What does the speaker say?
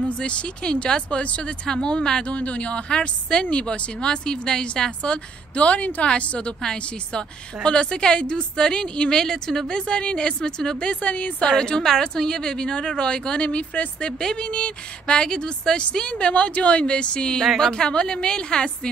آموزشی که اینجا هست باعث شده تمام مردم دنیا، هر سنی باشین، ما از 17 18 سال داریم تا 85 6 سال. خلاصه که اگه دوست دارین ایمیلتون رو بذارین، اسمتون رو بذارین، سارا جون براتون یه وبینار رایگان می‌فرسته، ببینین و اگه دوست داشتین به ما join بشین. با کمال میل هستین.